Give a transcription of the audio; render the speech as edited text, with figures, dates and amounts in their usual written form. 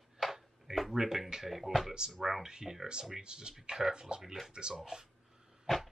a ribbon cable that's around here, so we need to just be careful as we lift this off.